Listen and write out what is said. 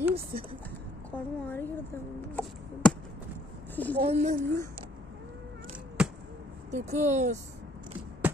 İyi misin? Karnım ağrı girdi. 10. 9.